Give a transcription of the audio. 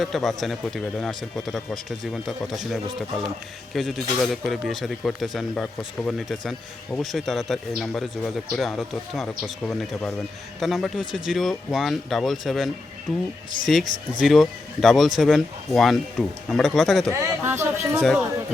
একটা বাচ্চা নিয়ে প্রতিবেদনে আসেন, কতটা কষ্টের জীবন তার কথা শুনে বুঝতে পারলেন। কেউ যদি যোগাযোগ করে বিয়ে শাদী করতে চান বা খোঁজখবর নিতে চান, অবশ্যই তারা তার এই নাম্বারে যোগাযোগ করে আরও তথ্য, আরও খোঁজখবর নিতে পারবেন। তার নাম্বারটি হচ্ছে 01772607712। নাম্বারটা খোলা থাকে তো? হ্যাঁ, সবসময় যাক। খোলা থাকে।